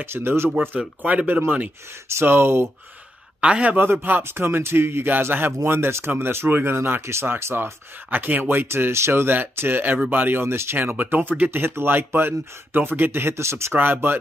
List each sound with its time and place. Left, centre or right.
0.0 s speech: right
1.0 s speech: right
2.0 s speech: right
3.3 s a man's voice: right
3.7 s speech: right
4.2 s speech: right
5.7 s speech: right
8.1 s speech: right
8.6 s speech: right
10.4 s speech: right
13.3 s speech: right
13.7 s speech: right